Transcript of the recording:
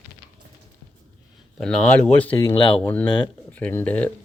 இப்போ 4 ஹோல்ஸ் தெரியுங்களா? 1 2.